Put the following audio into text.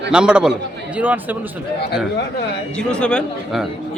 নাম্বারটা বলো। 01727 07। হ্যাঁ।